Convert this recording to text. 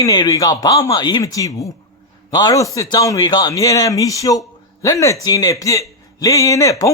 နယ်တွေကဘာမှအရေးမကြီးဘူး။ငါတို့စစ်ကြောင်းတွေကအမြဲတမ်းမီးရှို့လက်နက်ကြီးနဲ့ပစ်လေယာဉ်နဲ့ဗုံး။